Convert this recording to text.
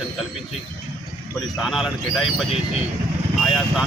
కల్పించి కొన్ని స్థానాలను కేటాయింపజేసి ఆయా స్థానాలు.